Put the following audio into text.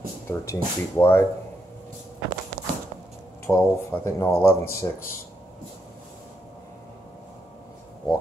13 feet wide. 12, I think, no, 11.6.